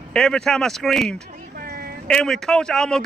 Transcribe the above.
Every time I screamed. And when Coach almost